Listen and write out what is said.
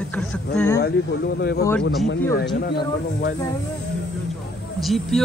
कर सकते हैं। और जीपीओ।